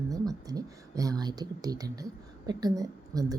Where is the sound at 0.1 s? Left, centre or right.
Centre.